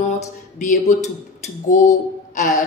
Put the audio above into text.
Not be able to go.